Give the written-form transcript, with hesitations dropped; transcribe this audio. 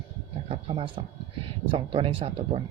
นะครับ เข้ามา2ตัวใน3ตัวบน